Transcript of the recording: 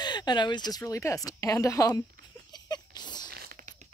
And I was just really pissed. And